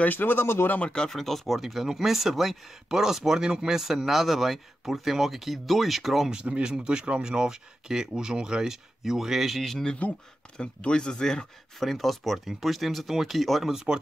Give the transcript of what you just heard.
Estrela da Amadora a marcar frente ao Sporting. Portanto, não começa bem para o Sporting, não começa nada bem, porque tem logo aqui dois cromos, de mesmo dois cromos novos, que é o João Reis e o Regis Nedu. Portanto, 2-0 frente ao Sporting. Depois temos então aqui, olha, mas o Sporting